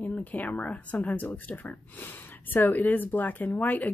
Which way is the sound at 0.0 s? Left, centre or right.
Left.